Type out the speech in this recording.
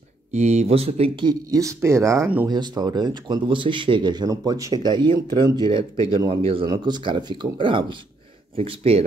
E você tem que esperar no restaurante quando você chega. Já não pode chegar e ir entrando direto pegando uma mesa não, que os caras ficam bravos. Tem que esperar.